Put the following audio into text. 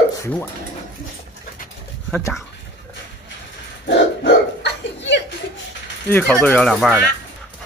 哎呦我，好家伙！一口都咬两半了。